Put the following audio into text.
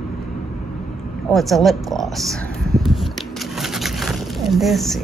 Oh, it's a lip gloss. And this